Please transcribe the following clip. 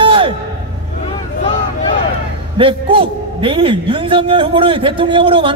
네, 꼭 내일 윤석열 후보를 대통령으로.